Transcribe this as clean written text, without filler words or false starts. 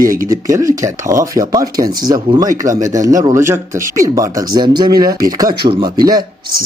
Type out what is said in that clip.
Gidip gelirken, tavaf yaparken size hurma ikram edenler olacaktır. Bir bardak zemzem ile birkaç hurma bile size